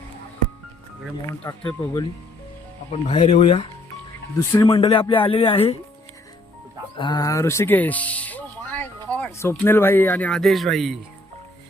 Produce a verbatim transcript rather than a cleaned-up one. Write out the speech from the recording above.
इकडे मोहन टाकतोय पगोली. आपण बाहेर येऊया. दुसरी मंडळी आपली आलेली आहे, अं, ऋषिकेश, स्वप्नील भाई आणि आदेश भाई.